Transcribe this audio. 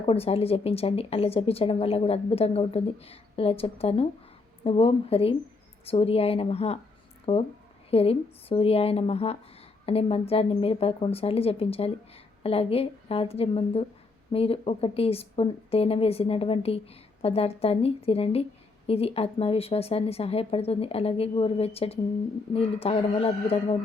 11 సార్లు జపించండి. అలా జపించడం వల్ల కూడా అద్భుతంగా ఉంటుంది. అలా చెప్తాను. ఓం హ్రీం సూర్యాయ నమః, ఓం హ్రీం సూర్యాయ నమః అనే మంత్రాన్ని మీరు 11 సార్లు జపించాలి. అలాగే రాత్రి ముందు మీరు 1 టీ స్పూన్ తేనె వేసినటువంటి పదార్థాన్ని తినండి. ఇది ఆత్మవిశ్వాసాన్ని సహాయపడుతుంది. అలాగే గోరువెచ్చటి నీళ్లు తాగడం వల్ల అద్భుతంగా ఉంటుంది.